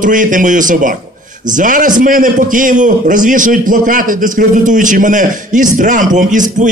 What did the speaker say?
Отруїти мою собаку. Зараз в мене по Києву розвішують плакати, дискредитуючи мене і з Трампом, і з